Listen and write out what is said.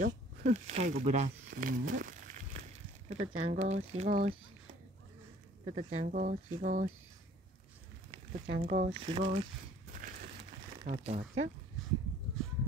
よ。最後ブラッシング。トトちゃんゴシゴシ。トトちゃんゴシゴシ。トトちゃんゴシゴシ。トトちゃん。